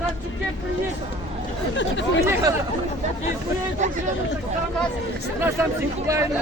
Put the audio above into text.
Кравчуки приїхали. Приїхали. І з моєю дружиною так само. Вона сам всі ховає.